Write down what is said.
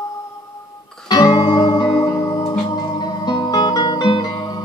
Close.